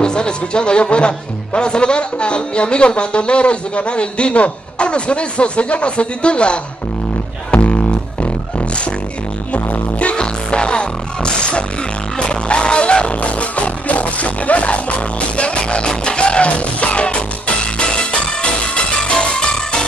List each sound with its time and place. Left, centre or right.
0.0 s speech: left
7.5 s music: left